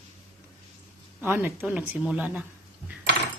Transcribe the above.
Oh, nagsimula na.